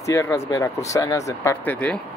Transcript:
Tierras veracruzanas de parte de